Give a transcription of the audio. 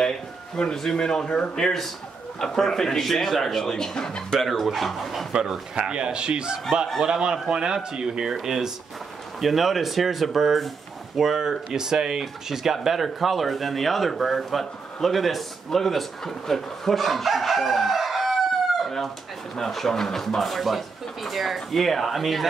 You want to zoom in on her? Here's a perfect example. She's actually better with the better tackle. Yeah, she's, but what I want to point out to you here is, you'll notice here's a bird where you say she's got better color than the other bird, but look at this, the cushion she's showing. Well, she's not showing it as much, but She's poopy there. Yeah, I mean,